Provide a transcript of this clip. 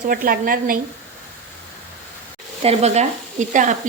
वट लागणार नाही. तर बघा, इथं आपली.